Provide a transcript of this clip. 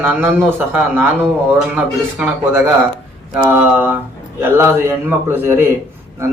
ನನ್ನನ್ನು ಸಹ ನಾನು ಅವರನ್ನು ಬಿಡಿಸ್ಕೊಳಕ್ಕೆ ಹೋದಾಗ ಎಲ್ಲ ಹೆಣ್ಮಕ್ಳು ಸೇರಿ.